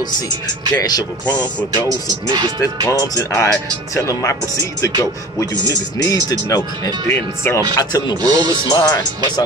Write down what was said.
See, cash of a rum for those of niggas that's bums, and I tell them I proceed to go where you niggas need to know, and then some. I tell them the world is mine once I